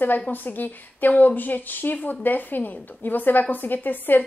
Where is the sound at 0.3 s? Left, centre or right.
Left.